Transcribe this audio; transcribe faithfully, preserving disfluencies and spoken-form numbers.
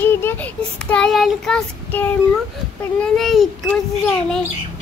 Video ഇഷ്ടമായാൽ സബ്സ്ക്രൈബും പിന്നെ ലൈക്കും ചെയ്യണേ.